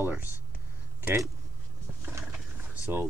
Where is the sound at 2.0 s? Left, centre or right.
Right.